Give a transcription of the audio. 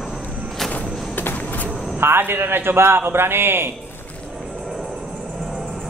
Hadir Anda coba, kau berani.